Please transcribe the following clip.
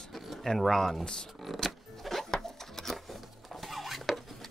and Ron's.